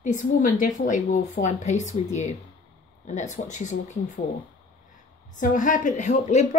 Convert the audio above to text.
This woman definitely will find peace with you, and that's what she's looking for. So I hope it helped, Libra.